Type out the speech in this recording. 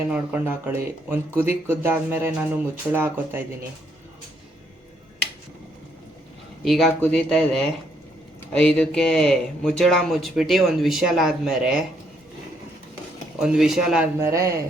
ನೋಡ್ಕೊಂಡು ಹಾಕೊಳ್ಳಿ. ಒಂದು ಕುದಿ ಕುದ್ದಾದ್ಮೇಲೆ ನಾನು ಮುಚ್ಚಳ ಹಾಕೋತಾ ಇದ್ದೀನಿ. ಈಗ ಕುದೀತಾ ಇದೆ. ಇದಕ್ಕೆ ಮುಚ್ಚಳ ಮುಚ್ಚಿಬಿಟ್ಟು ಒಂದು ವಿಷಲ್ ಆದಮೇಲೆ.